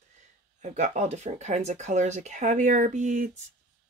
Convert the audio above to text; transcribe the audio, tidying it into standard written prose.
I've got all different kinds of colors of caviar beads.